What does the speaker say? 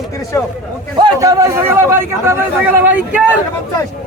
ওই দাদা এসে গেল বাইকের, দাদা এসে গেল বাইকের। 50।